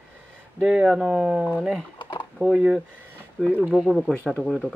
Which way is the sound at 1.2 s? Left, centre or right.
Centre.